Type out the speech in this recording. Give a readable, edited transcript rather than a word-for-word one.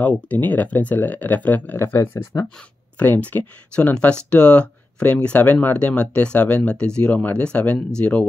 ಹೋಗ್ತೀನಿ ರೆಫರೆನ್ಸಸ್ನ ಫ್ರೇಮ್ಸ್ಗೆ. ಸೊ ನಾನು ಫಸ್ಟ್ ಫ್ರೇಮ್ಗೆ 7 ಮಾಡಿದೆ, ಮತ್ತು 7 ಮತ್ತು 0 ಮಾಡಿದೆ, 7 0.